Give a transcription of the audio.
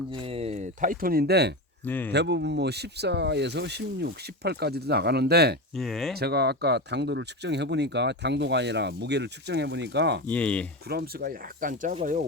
이제 타이톤인데 네. 대부분 뭐 14에서 16, 18까지도 나가는데 예. 제가 아까 당도를 측정해 보니까 당도가 아니라 무게를 측정해 보니까 예, 예. 그람수가 약간 작아요.